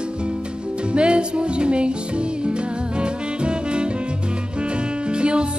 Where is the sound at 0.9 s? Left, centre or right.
Right.